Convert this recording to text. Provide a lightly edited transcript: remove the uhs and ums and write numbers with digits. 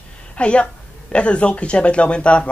هيا لا تنسوا كتابة له من طرف.